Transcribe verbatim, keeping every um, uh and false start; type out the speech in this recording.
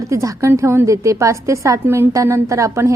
झाकण ठेवून देते. पाच ते सात मिनिटांनंतर आपण हे.